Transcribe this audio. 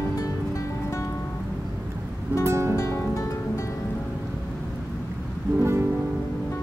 (no speech)